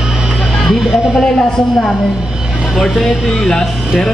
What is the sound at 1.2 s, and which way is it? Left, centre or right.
A man's voice, centre.